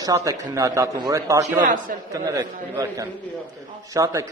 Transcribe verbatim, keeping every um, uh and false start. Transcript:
Շատ է քննադատում, որ այդ պարգևը, կներեք, մի վայրկյան։ Շատ է։